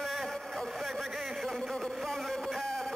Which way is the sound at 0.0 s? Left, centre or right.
Centre.